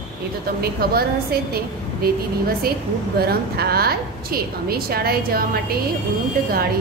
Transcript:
એ તો તમને ખબર હશે જ ને. રેતી દિવસે ખૂબ ગરમ થાય છે. અમે શાળાએ જવા માટે ઊંટ ગાડી.